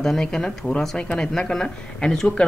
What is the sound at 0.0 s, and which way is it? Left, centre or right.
Speech, centre.